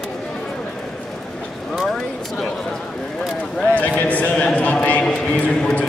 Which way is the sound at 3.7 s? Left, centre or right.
Left.